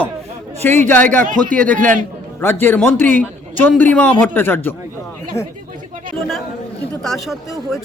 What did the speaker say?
সেই জায়গা খতিয়ে দেখলেন রাজ্যের মন্ত্রী চন্দ্রিমা ভট্টাচার্য। না, কিন্তু তা সত্ত্বেও।